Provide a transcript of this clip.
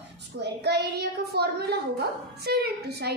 Square का area का formula होगा side into side.